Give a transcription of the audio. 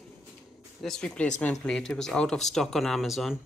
This replacement plate, it was out of stock on Amazon.